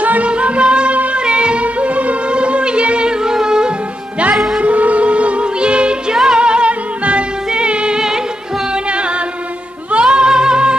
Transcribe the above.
چون غبار کوی او در کوی جان منزل کنم.